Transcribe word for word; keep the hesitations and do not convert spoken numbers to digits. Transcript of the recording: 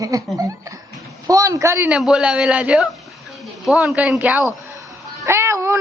Phone કરીને બોલાવેલા છે હો. ફોન કરીને કે આવો. એ હું.